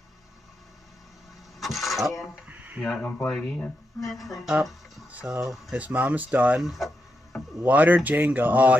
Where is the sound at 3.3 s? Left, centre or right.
Centre.